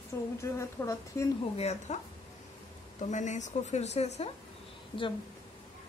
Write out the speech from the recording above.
Stroke जो है थोड़ा थिन हो गया था, तो मैंने इसको फिर से ऐसे जब।